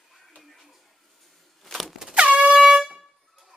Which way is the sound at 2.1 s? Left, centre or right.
Right.